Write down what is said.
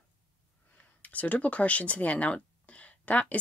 So double crochet into the end. Now that is